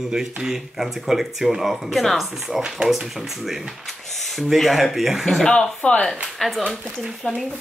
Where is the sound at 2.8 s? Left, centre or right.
Centre.